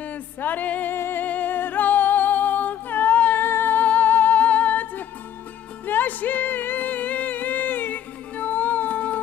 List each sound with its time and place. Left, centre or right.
0.0 s music: left
0.9 s music: left
1.2 s music: left
3.4 s music: left
3.8 s music: left